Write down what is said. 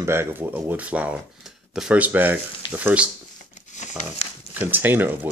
Bag of wood flour. The first bag, the first container of wood.